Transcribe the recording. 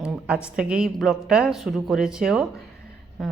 আজ থেকেই ব্লগটা শুরু করেছে ও।